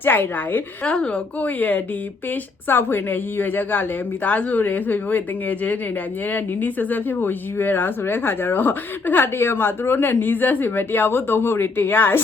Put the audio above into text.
ကြိုက်တာလေ။အဲ့ဒါဆိုတော့ကိုယ့်ရဲ့ဒီ page စဖွင့်တဲ့ရည်ရွယ်ချက်ကလည်းမိသားစုတွေဆွေမျိုးတွေသူငယ်ချင်းတွေနဲ့အမြဲတမ်းနီးနီးစပ်စပ်ဖြစ်ဖို့ရည်ရွယ်တာဆိုတဲ့ခါကျတော့တခါတရံမှာသူတို့နဲ့နီးစပ်စေမဲ့တရားဖို့သုံးဖို့တွေတင်ရ။